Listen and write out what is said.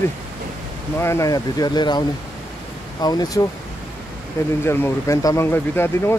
नयाँ नयाँ भिडियो लिएर आउनेछु। त्यतिन्जेल म रुपेन तामाङलाई बिदा दिनुहोस्।